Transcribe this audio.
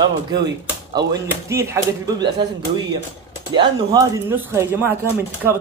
قوي، أو انه ال teeth حقت البلبل أساسا قوية، لأنه هذه النسخة يا جماعة كان من.